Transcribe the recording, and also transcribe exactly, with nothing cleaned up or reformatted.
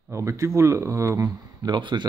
Obiectivul de la optsprezece.